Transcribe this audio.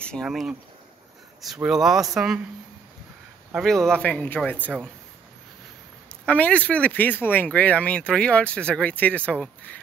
I mean, it's real awesome. I really love and enjoy it. So, I mean, it's really peaceful and great. I mean, Trujillo also is a great city, so.